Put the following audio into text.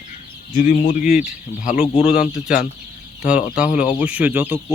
যদি মুরগির ভালো গ্রোথ আনতে চান তাহলে অবশ্যই যত।